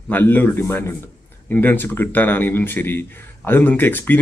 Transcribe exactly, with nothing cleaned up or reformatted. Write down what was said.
നല്ലൊരു ഡിമാൻഡ് ഉണ്ട്. ഇന്റേൺഷിപ്പ് കിട്ടാനാണെങ്കിലും ശരി, അത് നിങ്ങൾക്ക് എക്സ്പീരിയൻസ്.